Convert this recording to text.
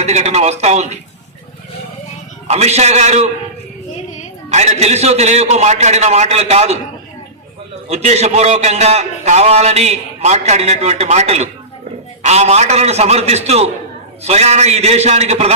ప్రతిఘటన వస్తా ఉంది. అమిత్ షా గారు ఆయన తెలుసో తెలియకో మాట్లాడిన మాటలు కాదు, ఉద్దేశపూర్వకంగా కావాలని మాట్లాడినటువంటి మాటలు. ఆ మాటలను సమర్థిస్తూ స్వయాన ఈ దేశానికి